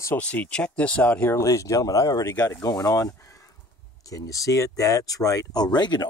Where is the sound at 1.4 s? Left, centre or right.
Left.